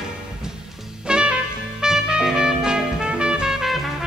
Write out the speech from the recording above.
(no speech)